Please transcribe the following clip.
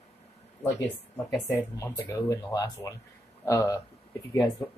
Like I said months ago in the last one, if you guys